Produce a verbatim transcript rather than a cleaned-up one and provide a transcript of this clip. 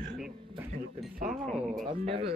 See, you can see it from both Oh, I've never.